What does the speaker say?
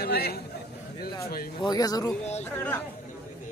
हो गया शुरू।